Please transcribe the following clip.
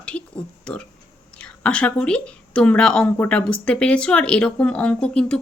সঠিক উত্তর। আশা করি তোমরা অঙ্কটা বুঝতে পেরেছো। আর এরকম অঙ্ক কিন্তু